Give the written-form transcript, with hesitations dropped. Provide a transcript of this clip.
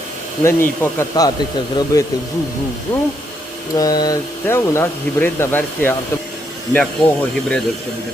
На ній покататися, зробити вжу-вжу-вжу. Це у нас гібридна версія автомобіля. М'якого гібриду, якщо бути.